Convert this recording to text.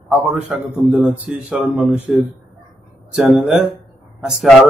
আবারও স্বাগতম জানাচ্ছি সরল মানুষের চ্যানেলে। আজকে আরো